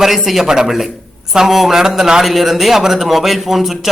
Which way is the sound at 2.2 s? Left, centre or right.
Centre.